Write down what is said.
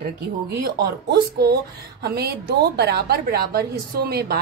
की होगी और उसको हमें दो बराबर बराबर हिस्सों में।